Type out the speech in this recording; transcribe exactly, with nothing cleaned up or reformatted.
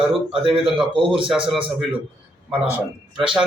గారు, అదేవిధంగా కోవూరు శాసనసభ్యులు మన ప్రశాంత్.